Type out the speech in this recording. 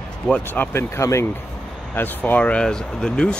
What's up and coming as far as the new